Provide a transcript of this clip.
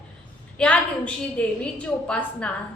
या दिवशी देवीची उपासना.